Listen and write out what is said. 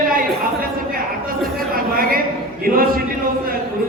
आपल्यासारख्या आता सरकार मागे युनिव्हर्सिटी नव्हतं.